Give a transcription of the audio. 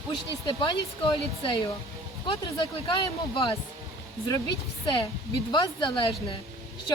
Учні Степанівського ліцею, вкотре закликаємо вас, зробіть все від вас залежне, щоб